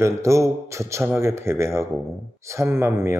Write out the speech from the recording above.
더욱 처참하게 패배하고 3만 명.